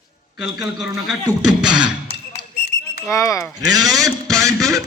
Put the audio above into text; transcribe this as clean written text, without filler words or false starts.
कलकल करू नका, टुकटुक पहा. वा वा. Raider out, point to.